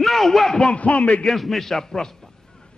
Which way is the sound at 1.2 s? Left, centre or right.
Centre.